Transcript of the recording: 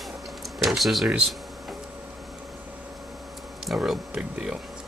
Pair of scissors. No real big deal.